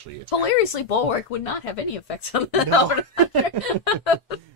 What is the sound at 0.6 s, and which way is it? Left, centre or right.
Speech, left.